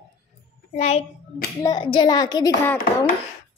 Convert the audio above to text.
Light जला के दिखाता हूँ।